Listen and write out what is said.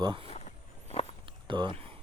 To.